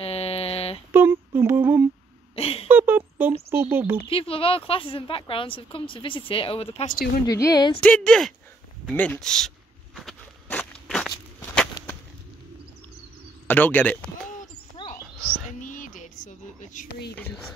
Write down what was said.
Bum, bum, bum, bum. Bum, bum, bum, bum, bum, bum. People of all classes and backgrounds have come to visit it over the past 200 years. Did they? Mince. I don't get it. Oh, the props are needed so that the tree doesn't